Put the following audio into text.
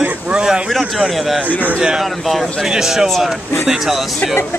Yeah, we don't do any of that. We're not involved with any of that, We just show up when they tell us to.